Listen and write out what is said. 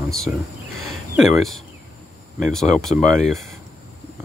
So anyways, maybe this will help somebody if